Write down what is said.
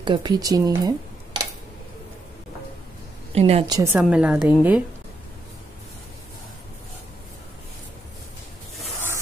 Cup ही चीनी है। इन्हें अच्छे से मिला देंगे।